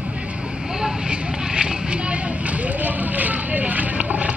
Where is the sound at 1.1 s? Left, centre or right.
Right.